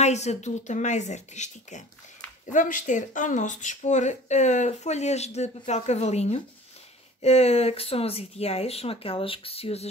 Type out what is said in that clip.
Mais adulta, mais artística. Vamos ter ao nosso dispor folhas de papel cavalinho, que são as ideais, são aquelas que se usa.